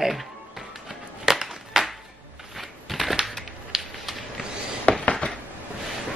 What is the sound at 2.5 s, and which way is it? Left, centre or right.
Typing, centre.